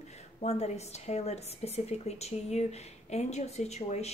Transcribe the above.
one that is tailored specifically to you and your situation.